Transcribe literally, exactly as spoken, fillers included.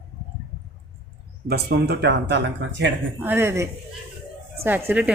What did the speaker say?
భస్మంతో అంతా అలంకరణ చేయడమే. అదే అదే. So actually.